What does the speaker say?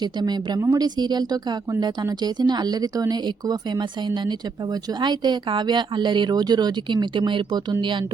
క్రితమే. బ్రహ్మముడి సీరియల్తో కాకుండా తను చేసిన అల్లరితోనే ఎక్కువ ఫేమస్ అయిందని చెప్పవచ్చు. అయితే కావ్య అల్లరి రోజు రోజుకి మితిమీరిపోతుంది అంటూ.